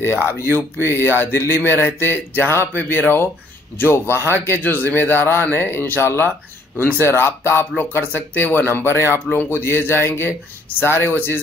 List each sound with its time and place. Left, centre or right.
0.0 s speech: left